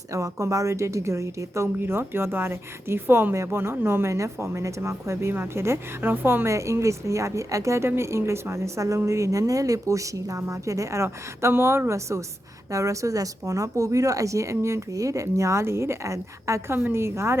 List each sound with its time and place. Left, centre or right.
0.1 s speech: right